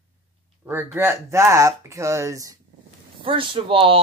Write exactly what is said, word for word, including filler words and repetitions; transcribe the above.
Regret that because, first of all,